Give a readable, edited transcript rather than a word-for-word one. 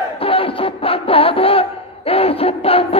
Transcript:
যে সিদ্ধান্ত হবে এই সিদ্ধান্ত।